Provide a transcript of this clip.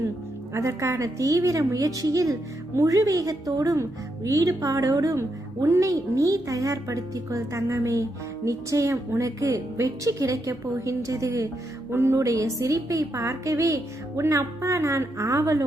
அதற்கான தீவிர முயற்சியில் முழு வேகத்தோடும் ஈடுபாடோடும் உன்னை நீ தயார்படுத்திக்கொள் தங்கமே. நிச்சயம் உனக்கு வெற்றி கிடைக்கப் போகின்றது. உன்னுடைய சிரிப்பை பார்க்கவே உன் அப்பா நான் ஆவலோடு.